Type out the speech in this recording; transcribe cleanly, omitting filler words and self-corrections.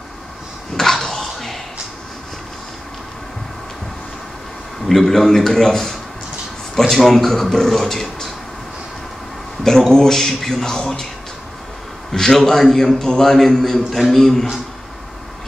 Готовы. Влюбленный граф в потемках бродит, дорогу ощупью находит, желанием пламенным томим.